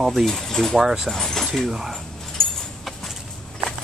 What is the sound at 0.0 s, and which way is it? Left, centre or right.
Speech, centre.